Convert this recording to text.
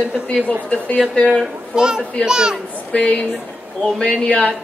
Representative of the theater, from the theater in Spain, Romania,